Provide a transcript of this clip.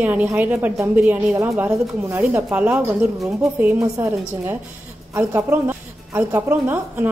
ஹைதராபாத் தம் பிரியாணி இதெல்லாம் வரதுக்கு முன்னாடி இந்த பலாவ் வந்து ரொம்ப ஃபேமஸாக இருந்துச்சுங்க. அதுக்கப்புறம் தான்.